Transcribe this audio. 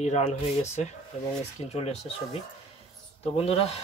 Run হয়ে গেছে এবং স্ক্রিন চলে এসেছে ছবি। তো বন্ধুরা,